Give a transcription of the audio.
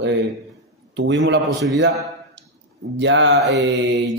Tuvimos la posibilidad, ya.